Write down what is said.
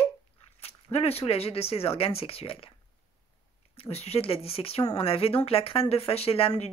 de le soulager de ses organes sexuels. Au sujet de la dissection, on avait donc la crainte de fâcher l'âme du